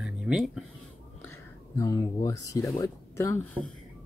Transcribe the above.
Animé. Donc voici la boîte.